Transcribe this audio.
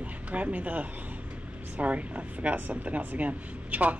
Grab me the, sorry, I forgot something else again.